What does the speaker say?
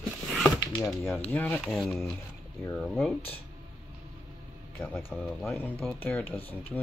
Yada yada yada, and your remote. Got like a little lightning bolt there. It doesn't do